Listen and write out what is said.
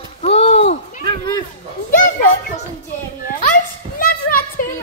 Oh. Never. Cousin Damien. I've never had too.